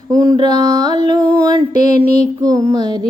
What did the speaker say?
ఉండ్రాళ్ళు అంటే నీకు మరి.